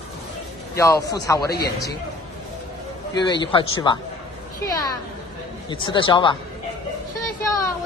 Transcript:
要复查我的眼睛，月月一块去吧。去啊。你吃得消吗？吃得消啊。我。